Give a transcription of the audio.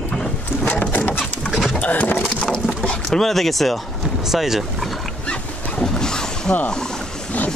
얼마나 되겠어요? 사이즈? 하나.